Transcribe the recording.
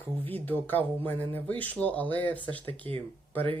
У відео каву в мене не вийшло, але все ж таки перевірив.